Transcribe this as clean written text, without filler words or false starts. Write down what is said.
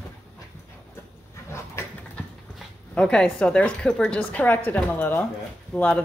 Okay, so there's Cooper just corrected him a little. Yeah. A lot of